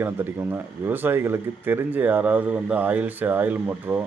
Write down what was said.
தட்டிக்கோங்க. விவசாயிகளுக்கு தெரிஞ்ச யாராவது வந்து ஆயில் மோட்டரோ.